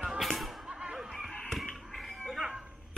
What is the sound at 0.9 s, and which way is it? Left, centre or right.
Chicken, centre.